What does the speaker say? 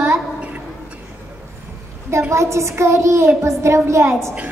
Давайте скорее поздравлять.